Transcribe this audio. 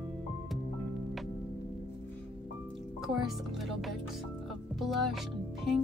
Of course, a little bit of blush and pink.